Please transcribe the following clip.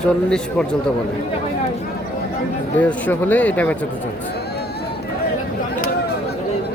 40 পর্যন্ত বলে। 150 হলে এটা বেচাতে চাচ্ছে।